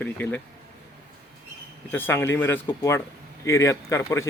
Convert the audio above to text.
केलं. इथं सांगली, मिरज, कुपवाड एरियात कॉर्पोरेशन.